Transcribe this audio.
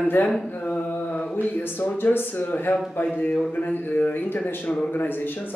And then we soldiers, helped by the international organizations.